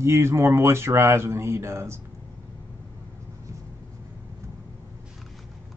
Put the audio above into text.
Use more moisturizer than he does.